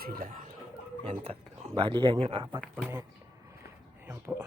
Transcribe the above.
Sila. Yan tatlo. Bali yan yung apat po na yan. Ayan po.